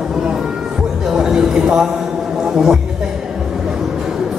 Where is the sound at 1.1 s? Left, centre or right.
Centre.